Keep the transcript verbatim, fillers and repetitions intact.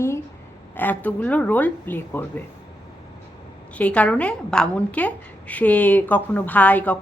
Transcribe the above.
এতগুলো role play করবে। সেই কারণে বামুনকে সে কখনো ভাই, কখনো।